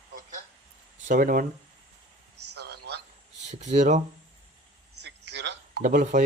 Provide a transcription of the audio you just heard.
Okay. 71. 71. 60. 60. 55.